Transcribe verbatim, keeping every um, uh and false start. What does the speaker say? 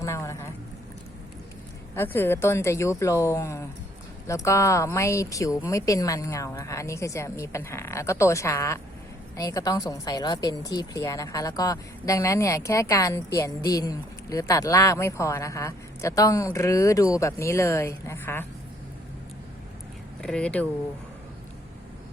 เน่านะคะ ก็คือต้นจะยุบลง แล้วก็ไม่ผิวไม่เป็นมันเงานะคะ อันนี้คือจะมีปัญหาแล้วก็โตช้า อันนี้ก็ต้องสงสัยว่าเป็นที่เพลี้ยนะคะ แล้วก็ดังนั้นเนี่ยแค่การเปลี่ยนดินหรือตัดรากไม่พอนะคะ จะต้องรื้อดูแบบนี้เลยนะคะ รื้อดู